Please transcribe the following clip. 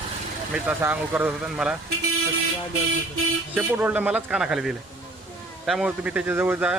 मी तसा आंघोळ करत होतो आणि मला शेपूट ओढलं, मलाच कानाखाली दिलं. त्यामुळे तुम्ही त्याच्याजवळ जा.